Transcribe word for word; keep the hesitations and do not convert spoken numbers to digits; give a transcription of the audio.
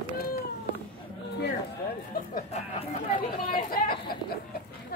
Here. My hat.